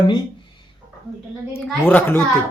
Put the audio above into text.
मी उरकले होते.